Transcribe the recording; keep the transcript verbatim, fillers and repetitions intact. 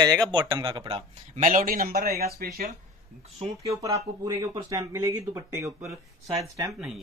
जाएगा बॉटम का कपड़ा, मेलोडी नंबर रहेगा स्पेशल। सूट के ऊपर आपको पूरे के ऊपर स्टैंप मिलेगी, दुपट्टे के ऊपर शायद स्टैंप नहीं है।